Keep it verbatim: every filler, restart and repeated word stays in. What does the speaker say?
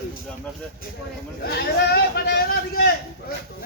আমরা যে।